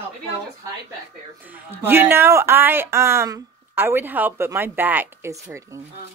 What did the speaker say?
Maybe I'll just hide back there for my life. You know, I would help, but my back is hurting.